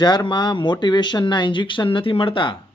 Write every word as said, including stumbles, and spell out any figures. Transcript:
બજારમાં મોટિવેશનના ઇન્જેક્શન નથી મળતા.